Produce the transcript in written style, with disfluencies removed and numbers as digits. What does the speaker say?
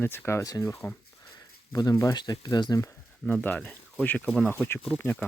Не цікавиться він верхом. Будемо бачити, як піде з ним надалі. Хоче кабана, хоче крупняка.